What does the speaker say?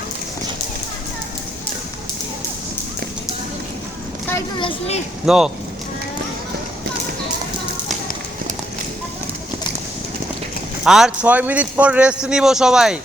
No. আর 6 minute পর rest নিব সবাই।